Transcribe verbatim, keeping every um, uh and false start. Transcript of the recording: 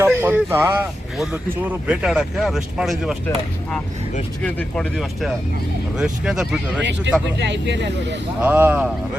ಪಂತ್ನ ಒಂದು ಚೂರು ಬೇಟೆ ಆಡಕ್ಕೆ ರೆಸ್ಟ್ ಮಾಡಿದೀವಿ ಅಷ್ಟೇ. ರೆಸ್ಟ್ಗೆ ಅಂತ ಇಟ್ಕೊಂಡಿದೀವಿ ಅಷ್ಟೇ. ರೆಸ್ಟ್ಗೆ ಅಂತ ಬಿಟ್ಟು ರೆಸ್ಟ್ ತಗೊಂಡು I P L ಅಲ್ಲಿ ಹೊಡೆಯಲ್ವಾ? ಹಾ.